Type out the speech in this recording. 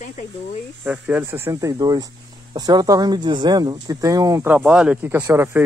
62. FL 62. A senhora estava me dizendo que tem um trabalho aqui que a senhora fez.